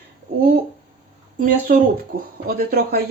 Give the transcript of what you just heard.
У м'ясорубку. От трохи.